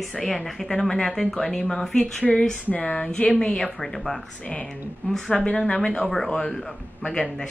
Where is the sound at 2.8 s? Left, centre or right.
Centre.